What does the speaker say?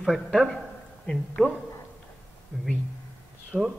Factor into V. So